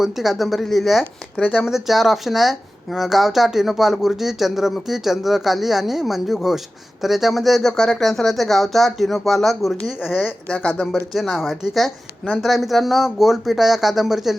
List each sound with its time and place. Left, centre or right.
0.0 s speech: centre
1.4 s speech: left
1.6 s speech: centre
10.5 s speech: centre
11.1 s speech: centre